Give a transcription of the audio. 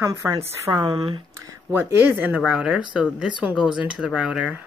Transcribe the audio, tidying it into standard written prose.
Circumference from what is in the router. So this one goes into the router.